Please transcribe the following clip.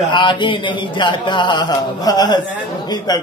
आगे नहीं जाता, बस वहीं तक।